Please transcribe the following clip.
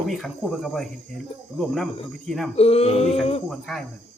มีขันคู่เพิ่นก็บ่ให้เห็นร่วมนำร่วมพิธีนำ มีขันคู่ขันค่ายเพิ่น